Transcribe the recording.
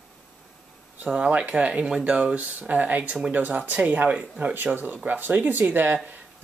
So I like in Windows 8 and Windows RT how it shows a little graph. So you can see there.